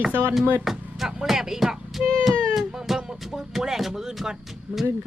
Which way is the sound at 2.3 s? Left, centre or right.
Left.